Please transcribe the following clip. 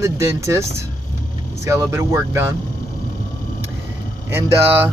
The dentist. He's got a little bit of work done. And